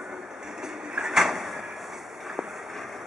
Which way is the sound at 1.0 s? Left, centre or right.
Centre.